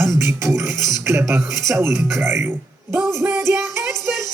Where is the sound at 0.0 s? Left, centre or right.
Right.